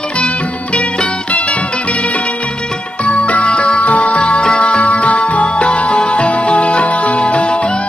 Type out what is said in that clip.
(no speech)